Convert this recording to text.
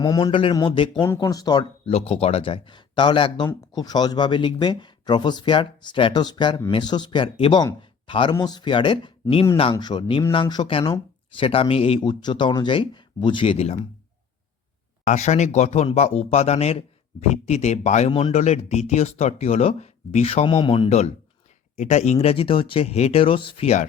সমমণ্ডলের মধ্যে কোন কোন স্তর লক্ষ্য করা যায়? তাহলে একদম খুব সহজভাবে লিখবে, troposphere, stratosphere, mesosphere এবং থার্মোস্ফিয়ারের নিম্নাংশ। নিম্নাংশ কেন সেটা আমি এই উচ্চতা অনুযায়ী বুঝিয়ে দিলাম। রাসায়নিক গঠন বা উপাদানের ভিত্তিতে বায়ুমণ্ডলের দ্বিতীয় স্তরটি হলো বিষমমণ্ডল। এটা ইংরেজিতে হচ্ছে হেটেরোস্ফিয়ার।